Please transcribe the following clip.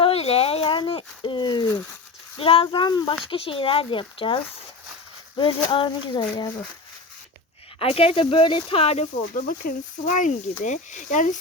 Öyle yani birazdan başka şeyler de yapacağız. Böyle aa ne güzel ya bu. Arkadaşlar böyle tarif oldu. Bakın slime gibi. Yani.